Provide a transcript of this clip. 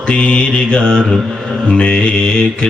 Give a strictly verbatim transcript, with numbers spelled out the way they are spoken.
ফকির গার নেক।